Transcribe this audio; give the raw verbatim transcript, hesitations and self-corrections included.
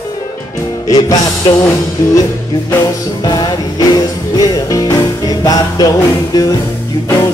If I don't do it, you know somebody else will. If I don't do it, you know.